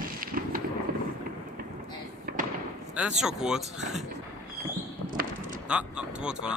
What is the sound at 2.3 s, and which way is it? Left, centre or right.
Fireworks, right.